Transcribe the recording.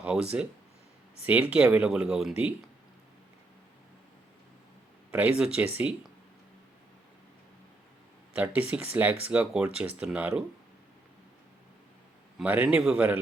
House సేల్కి అవైలబుల్గా ఉంది. ప్రైస్ వచ్చేసి 36 ల్యాక్స్గా కోట్ చేస్తున్నారు. మరిన్ని వివరాలు.